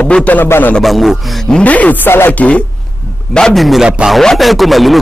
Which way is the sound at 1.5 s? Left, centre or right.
Left.